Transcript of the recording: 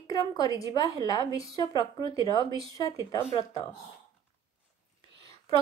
ଅତିକ୍ରମ କରିଯିବା ହେଲା ବିଶ୍ୱ ପ୍ରକୃତିର ବିଶ୍ୱାତୀତ ବ୍ରତ।